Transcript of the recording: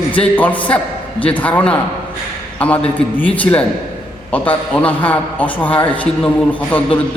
যে কনসেপ্ট, যে ধারণা আমাদেরকে দিয়েছিলেন, অর্থাৎ অনাহাত, অসহায়, ছিন্নমূল, হতদরিদ্র।